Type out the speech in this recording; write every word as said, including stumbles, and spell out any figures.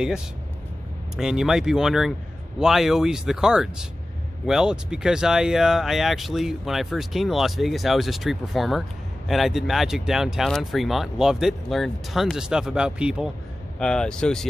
Vegas. And you might be wondering, why always the cards? Well, it's because I, uh, I actually, when I first came to Las Vegas, I was a street performer and I did magic downtown on Fremont. Loved it. Learned tons of stuff about people, uh, sociology.